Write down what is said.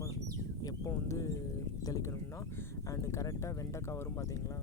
எப்போ வந்து தெளிக்கணும்னா, அண்டு கரெக்டாக வெண்டைக்காய் வரும் பார்த்தீங்களா?